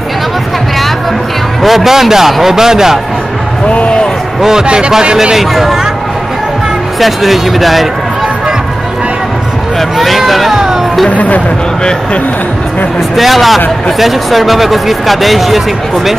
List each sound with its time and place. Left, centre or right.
1.6 s speech: centre
3.6 s speech: left
4.4 s speech: centre
4.6 s speech: right
5.3 s speech: centre
7.0 s speech: centre
9.8 s speech: centre
11.1 s speech: left
13.1 s speech: centre